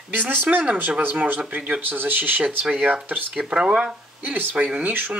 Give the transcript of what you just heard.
Бизнесменам же, возможно, придется защищать свои авторские права или свою нишу.